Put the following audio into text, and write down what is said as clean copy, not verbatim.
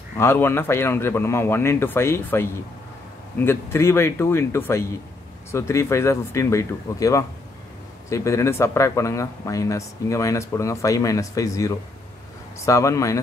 R ஒன்னா five multiply பண்ணுமா? One into five five. இங்கே 3 by 2 into 5. So 3 5 are 15 by 2, ஓகேவா? ஸோ இப்போ இது ரெண்டும் சப்ராக்ட் பண்ணுங்கள். மைனஸ், இங்கே மைனஸ் போடுங்க. 5 minus 5 0, 7 minus.